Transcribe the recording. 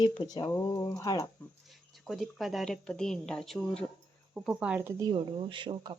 ದೀಪುಜಿ, ಅವು ಹಾಳಾಪುಂಡು. ಕೊದಿಪ್ಪದ ಅರೆಪ್ಪು ದೀಂಡ ಚೂರು ಉಪ್ಪು ಪಾಡ್ದ್ ದೀವೊಡು, ಶೋಕು.